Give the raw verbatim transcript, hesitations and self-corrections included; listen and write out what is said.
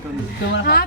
তোমার।